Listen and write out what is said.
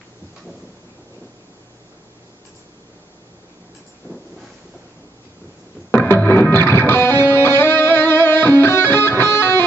(no speech)